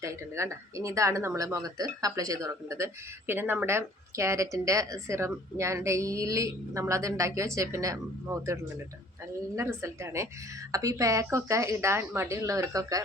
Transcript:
ആയിട്ടുണ്ട് കണ്ട. ഇനി ഇതാണ് നമ്മൾ മുഖത്ത് അപ്ലൈ ചെയ്ത് കൊടുക്കേണ്ടത്. പിന്നെ നമ്മുടെ ക്യാരറ്റിന്റെ സിറം ഞാൻ ഡെയിലി നമ്മളത് ഉണ്ടാക്കി വെച്ച് പിന്നെ മുഖത്ത് ഇടുന്നുണ്ട് കേട്ടോ. നല്ല റിസൾട്ടാണ്. അപ്പോൾ ഈ പാക്കൊക്കെ ഇടാൻ മടിയുള്ളവർക്കൊക്കെ.